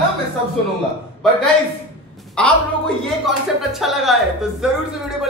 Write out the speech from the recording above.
मैं सब सुनूंगा। बट गाइस आप लोगों को ये कॉन्सेप्ट अच्छा लगा है तो जरूर से वीडियो को।